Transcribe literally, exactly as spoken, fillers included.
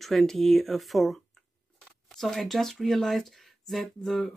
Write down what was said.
twenty-four. So I just realized that the